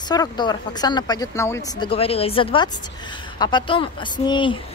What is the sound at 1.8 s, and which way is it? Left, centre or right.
Speech, left.